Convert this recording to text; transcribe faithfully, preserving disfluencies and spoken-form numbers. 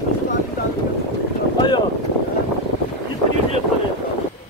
Ayo. Yıktırıyor.